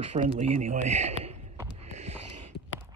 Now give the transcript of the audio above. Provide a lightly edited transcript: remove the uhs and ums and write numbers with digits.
Friendly anyway.